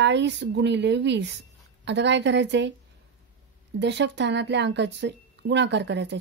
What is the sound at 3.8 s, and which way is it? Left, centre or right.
Speech, right.